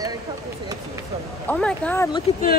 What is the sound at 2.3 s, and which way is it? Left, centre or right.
Speech, left.